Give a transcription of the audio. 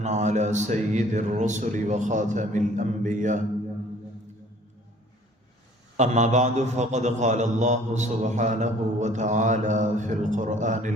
على سيد الرسل وخاتم الأنبياء. أما بعد، فقد قال الله سبحانه وتعالى في القرآن.